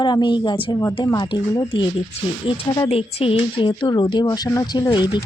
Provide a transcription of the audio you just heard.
আমি এই গাছের মধ্যে মাটিগুলো দিয়ে দিচ্ছি। এছাড়া দেখছি যেহেতু রোদে বসানো ছিল, এই দিক।